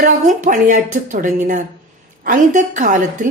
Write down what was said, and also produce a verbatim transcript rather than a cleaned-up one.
பணியாற்றத் தொடங்கினார். அந்த காலத்தில்.